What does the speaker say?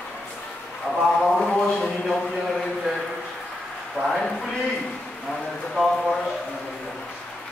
Ahpw Kauno Koht me inoukihong rehn kitail, pwe en pwilih nan doadoahk koaros me wia.